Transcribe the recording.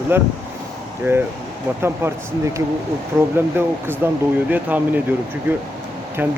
Vatan Partisi'ndeki bu problem de o kızdan doğuyor diye tahmin ediyorum. Çünkü kendi